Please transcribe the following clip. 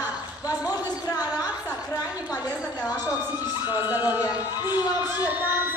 Возможность проораться крайне полезна для вашего психического здоровья. И вообще танцы.